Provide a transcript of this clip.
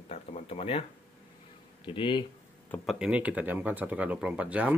Bentar teman-teman ya. Jadi tempat ini kita diamkan 1 kali 24 jam.